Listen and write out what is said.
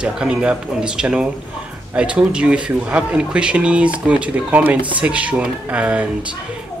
Are coming up on this channel. I told you if you have any questions, go into the comment section and